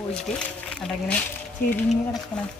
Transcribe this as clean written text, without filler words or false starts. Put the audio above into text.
പോയിട്ട് അതങ്ങനെ ചെരിഞ്ഞ് കിടക്കണ.